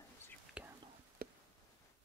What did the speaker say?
You cannot.